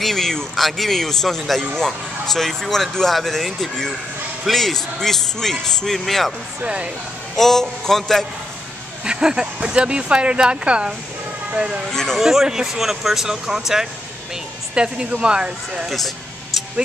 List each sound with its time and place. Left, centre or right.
0.0 s speech: centre
6.6 s speech: right
7.3 s a man's voice: centre
9.0 s speech: centre
11.9 s a man's voice: centre
12.2 s speech: centre
14.8 s speech: right